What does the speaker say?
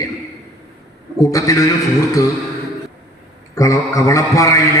കൂട്ടത്തിലൊരു സുഹൃത്ത് കവളപ്പാറയിലെ